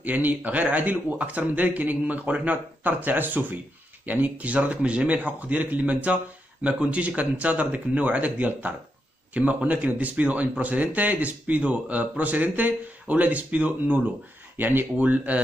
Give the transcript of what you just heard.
يعني غير عادل، وأكثر من ذلك يعني كما نقولوا حنا طرد تعسفي، يعني كيجردك من جميع الحقوق ديالك اللي ما انت ما كنتيش كتنتظر داك النوع هذاك ديال الطرد. كما قلنا كاين despido improcedente، despido procedente ولا despido nulo. يعني.